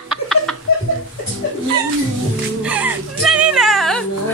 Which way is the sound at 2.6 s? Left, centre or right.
Centre.